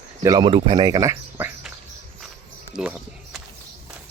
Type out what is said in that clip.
เดี๋ยวเรามาดูภายในกันนะ มา ดูครับ